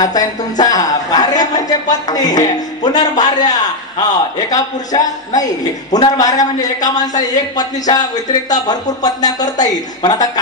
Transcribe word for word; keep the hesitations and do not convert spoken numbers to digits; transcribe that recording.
आता तुमचा भार्या म्हणजे पत्नी, पुनर्भार्या. हा, एका पुरुषा नाही, पुनर्भार्या म्हणजे एका माणसाला एक पत्नीच्या व्यतिरिक्त भरपूर पत्न्या करता येईल. पण आता.